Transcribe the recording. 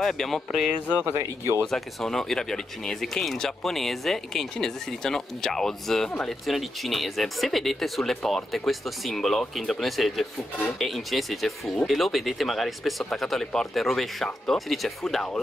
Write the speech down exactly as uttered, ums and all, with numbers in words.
Poi abbiamo preso cos'è? I gyoza, che sono i ravioli cinesi, che in giapponese, che in cinese si dicono jiaozi. Una lezione di cinese. Se vedete sulle porte questo simbolo, che in giapponese si legge fuku e in cinese si dice fu, e lo vedete magari spesso attaccato alle porte rovesciato, si dice fudao.